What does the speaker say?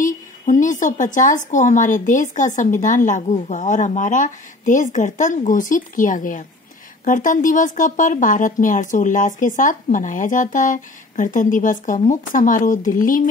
1950 को हमारे देश का संविधान लागू हुआ और हमारा देश गणतंत्र घोषित किया गया। गणतंत्र दिवस का पर्व भारत में हर्षोल्लास के साथ मनाया जाता है। गणतंत्र दिवस का मुख्य समारोह दिल्ली में।